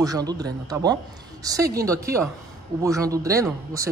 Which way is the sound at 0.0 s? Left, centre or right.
Centre.